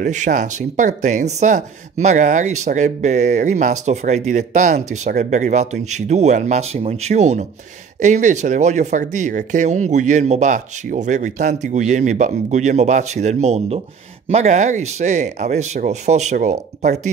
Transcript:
Le chance in partenza, magari sarebbe rimasto fra i dilettanti, sarebbe arrivato in C2, al massimo in C1. E invece le voglio far dire che un Guglielmo Bacci, ovvero i tanti Guglielmo Bacci del mondo, magari se fossero partiti